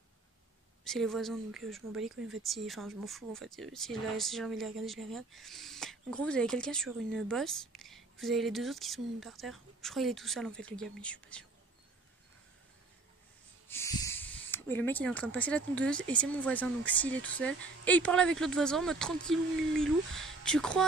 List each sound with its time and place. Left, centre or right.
0.8 s speech: centre
2.1 s speech: right
2.4 s speech: centre
13.7 s speech: centre